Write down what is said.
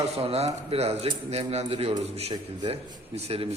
Sonra birazcık nemlendiriyoruz bu şekilde miselimizi.